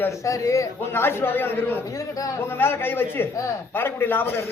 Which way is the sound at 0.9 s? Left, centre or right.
Left.